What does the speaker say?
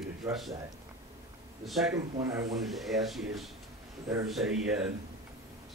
Address that. The second point I wanted to ask is, there's a